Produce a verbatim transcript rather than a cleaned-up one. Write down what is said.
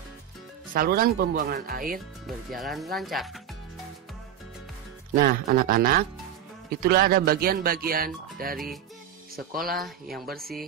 Saluran pembuangan air berjalan lancar. Nah, anak-anak, itulah ada bagian-bagian dari sekolah yang bersih.